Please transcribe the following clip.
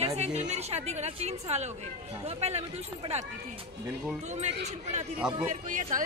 मेरी शादी को ना 3 साल हो गए। तो पहले मैं ट्यूशन पढ़ाती थी। बिल्कुल। तो मैं ट्यूशन पढ़ाती थी तो मेरे को ये था।